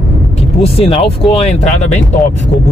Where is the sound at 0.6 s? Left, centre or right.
Left.